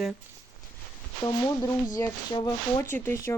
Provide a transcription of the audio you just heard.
Тому, друзі, якщо ви хочете, щоб